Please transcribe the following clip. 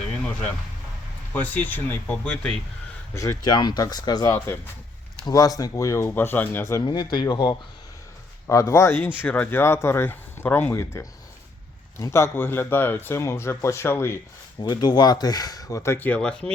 Він уже посічений, побитий життям, так сказати. Власник виявив бажання замінити його, а два інші радіатори промити. Так виглядають. Це ми вже почали видувати отаке лахміття.